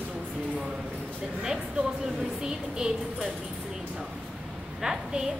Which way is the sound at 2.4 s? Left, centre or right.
Centre.